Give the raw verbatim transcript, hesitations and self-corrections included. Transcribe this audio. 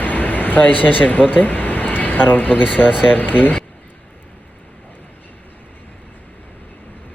প্রায় শেষের পথে, আর অল্প কিছু আছে আর কি।